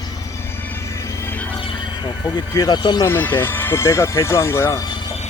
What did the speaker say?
거기 뒤에다 점하면 돼. 그거 내가 개조한 거야.